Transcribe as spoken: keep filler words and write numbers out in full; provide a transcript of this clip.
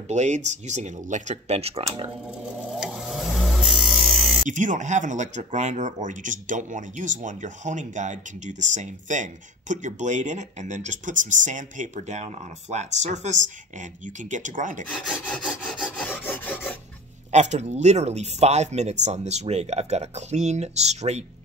Blades using an electric bench grinder. If you don't have an electric grinder or you just don't want to use one, your honing guide can do the same thing. Put your blade in it and then just put some sandpaper down on a flat surface and you can get to grinding. After literally five minutes on this rig, I've got a clean, straight